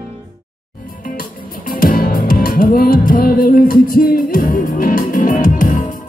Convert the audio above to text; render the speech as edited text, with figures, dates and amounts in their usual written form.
Avoir un pas vers le futur.